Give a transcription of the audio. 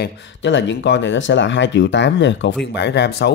Tức là những con này nó sẽ là 2 triệu 8 nha. Còn phiên bản RAM 6.